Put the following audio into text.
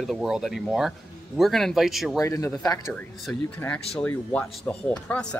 Of the world anymore. We're going to invite you right into the factory so you can actually watch the whole process.